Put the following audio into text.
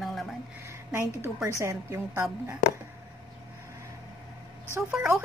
Ng laman. 92% yung tub na. So far, okay.